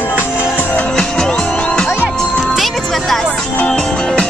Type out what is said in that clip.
Oh yeah, David's with us.